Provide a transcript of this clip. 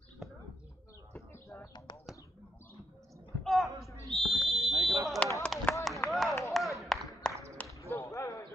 На игрока.